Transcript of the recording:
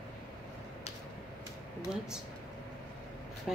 What?